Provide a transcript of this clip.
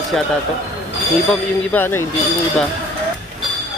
Yata to. Yung iba, ano, hindi yung iba.